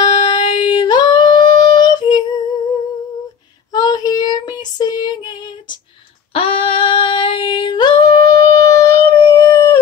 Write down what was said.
I love you. Oh, hear me sing it. I love you.